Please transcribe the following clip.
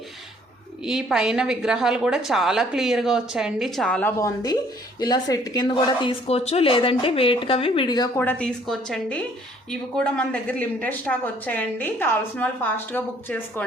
ఈ పైన విగ్రహాలు కూడా చాలా క్లియర్గా వచ్చాయండి, చాలా బాగుంది. ఇలా సెట్ కింద కూడా తీసుకోవచ్చు, లేదంటే వేటికి అవి విడిగా కూడా తీసుకోవచ్చండి. ఇవి కూడా మన దగ్గర లిమిటెడ్ స్టాక్ వచ్చాయండి. కావాల్సిన వాళ్ళు ఫాస్ట్గా బుక్ చేసుకోండి.